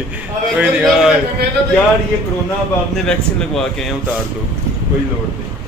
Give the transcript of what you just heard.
कोई नहीं यार, ये कोरोना, अब आपने वैक्सीन लगवा के आए हैं, उतार दो, कोई लोड नहीं।